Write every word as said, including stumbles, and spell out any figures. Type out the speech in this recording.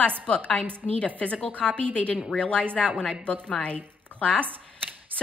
Book. I need a physical copy. They didn't realize that when I booked my class.